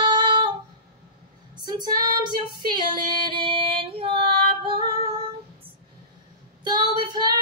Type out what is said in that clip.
Sometimes you feel it in your bones. Though we've heard.